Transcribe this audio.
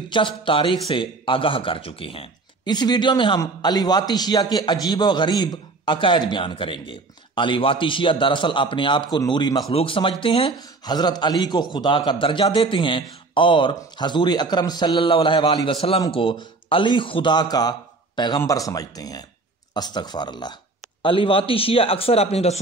दिलचस्प तारीख से आगाह कर चुके हैं। इस वीडियो में हम अलीवाती शिया के अजीब व गरीब अकायद बयान करेंगे। अलीवाती शिया दरअसल अपने आप को नूरी मखलूक समझते हैं, हज़रत अली को खुदा का दर्जा देते हैं और हजूर अकरम सल्लल्लाहु अलैहि वसल्लम को अली खुदा का पैगंबर समझते हैं। अस्तगफिरुल्लाह। अलीवाती शिया अक्सर अपनी।